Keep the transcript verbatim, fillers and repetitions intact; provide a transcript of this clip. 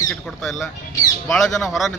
Ticket ಕೊಡ್ತಾ ಇಲ್ಲ. ಭಾಳ ಜನ ಹೊರ.